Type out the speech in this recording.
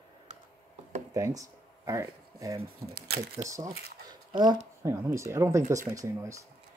Thanks. All right, and let me take this off. Hang on, let me see. I don't think this makes any noise.